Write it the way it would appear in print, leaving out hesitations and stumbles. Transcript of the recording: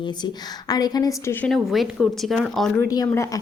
নিয়েছি। আর এখানে স্টেশনে ওয়েট করছি, কারণ অলরেডি আমরা।